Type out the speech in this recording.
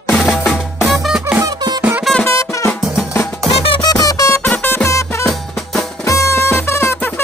(no speech)